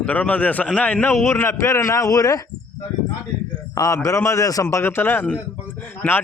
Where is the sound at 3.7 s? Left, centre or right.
Left.